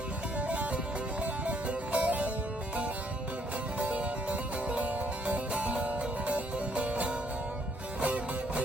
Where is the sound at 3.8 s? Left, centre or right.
Right.